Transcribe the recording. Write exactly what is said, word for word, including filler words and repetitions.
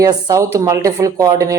South multiple coordinate.